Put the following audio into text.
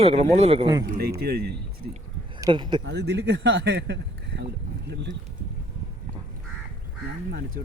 മുകളിൽ വെക്കണം. ഡേറ്റ് കഴിഞ്ഞു ഇച്ചിരി. അത് ഇതിൽ ഞാൻ നനച്ചു.